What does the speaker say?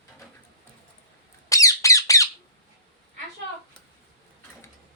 আসো।